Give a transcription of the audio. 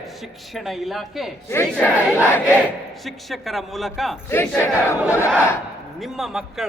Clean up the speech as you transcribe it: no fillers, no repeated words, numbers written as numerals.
ಶಿಕ್ಷಣ ಇಲಾಖೆ ಶಿಕ್ಷಕರ ಮೂಲಕ ನಿಮ್ಮ ಮಕ್ಕಳ.